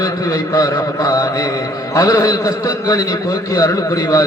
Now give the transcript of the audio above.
வைப்பார் ரஹ்மானே. அவர்கள் கஷ்டங்களை நீ போக்கி அருள் புரிவாய்.